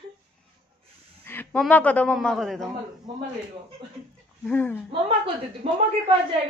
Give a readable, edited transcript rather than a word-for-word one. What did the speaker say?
मम्मा को दो, मम्मा को दे दो। मम्मा ले लो, मम्मा को दे दो, मम्मा के पास जाएगा।